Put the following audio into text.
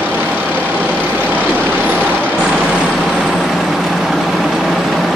(no speech)